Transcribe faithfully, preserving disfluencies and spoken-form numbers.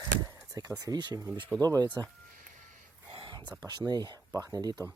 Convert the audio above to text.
Цей красивіший, мені більш подобається. Запашний, пахне літом.